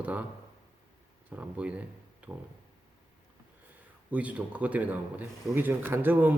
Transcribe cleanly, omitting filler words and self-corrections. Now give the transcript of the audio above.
잘 안 보이네. 동. 의주동 그것 때문에 나온 거네. 여기 지금 간접은.